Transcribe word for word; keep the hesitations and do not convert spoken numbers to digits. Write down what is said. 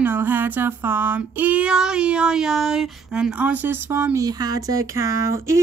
Had a farm, E I E I O, and on this farm he had a cow. E.